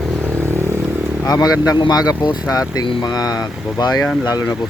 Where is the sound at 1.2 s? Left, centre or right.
Left.